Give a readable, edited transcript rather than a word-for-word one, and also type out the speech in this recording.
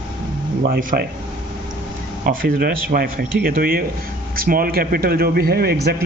Wifi, office dash wifi, ठीक है। तो ये स्मॉल कैपिटल जो भी है वो एग्जैक्टली।